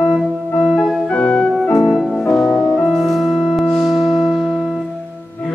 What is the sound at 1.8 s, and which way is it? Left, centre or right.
Music, centre.